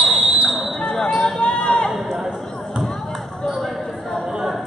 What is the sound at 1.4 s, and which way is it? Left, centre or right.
Run, left.